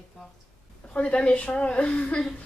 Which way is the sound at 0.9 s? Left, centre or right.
Left.